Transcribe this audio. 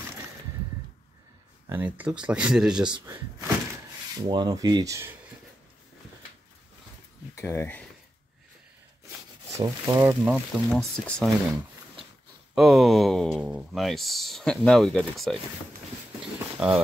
And it looks like there is just one of each. Okay. So far, not the most exciting. Oh, nice. Now we got excited. All